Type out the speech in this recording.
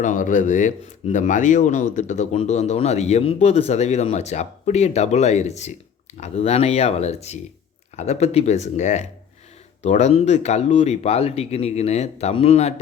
வர்றது. இந்த மதிய உணவு திட்டத்தை கொண்டு வந்தோன்னே அது 80% ஆச்சு, அப்படியே டபுள் ஆயிருச்சு. அதுதானையா வளர்ச்சி. அதை பற்றி பேசுங்க. தொடர்ந்து கல்லூரி பாலிடெக்னிக்குன்னு தமிழ்நாட்டை.